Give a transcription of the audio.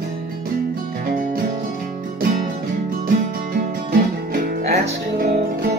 Ask your uncle.